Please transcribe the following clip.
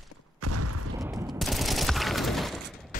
(no speech)